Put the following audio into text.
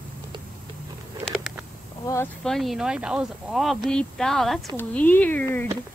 Well, that's funny, you know, like that was all bleeped out. That's weird.